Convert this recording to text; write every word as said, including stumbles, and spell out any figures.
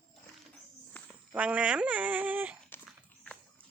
วางน้ำนะ